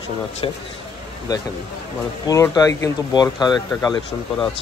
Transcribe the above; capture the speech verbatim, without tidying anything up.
আছে। দেখেন মানে পুরোটাই কিন্তু বরখার একটা কালেকশন করা আছে।